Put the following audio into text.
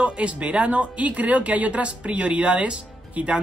Es verano y creo que hay otras prioridades quitando.